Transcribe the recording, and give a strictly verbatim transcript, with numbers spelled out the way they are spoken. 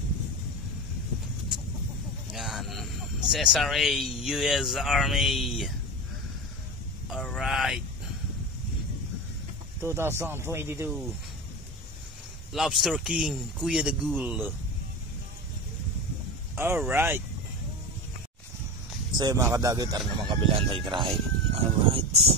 Yan. C S R A U S Army. Alright. twenty twenty-two. Lobster King, Kuya the Ghoul. Alright. So yung mga kadagit, aron naman kabilaan tayo tirahin. Alright.